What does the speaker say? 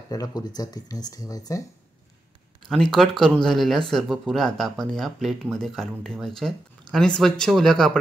आपल्याला पुरीचा थिकनेस ठेवायचा आहे. आणि कट करून झालेल्या सर्व पुऱ्या आता आपण या प्लेटमध्ये काढून ठेवायच्या आहेत आणि स्वच्छ ओल्या कापडा.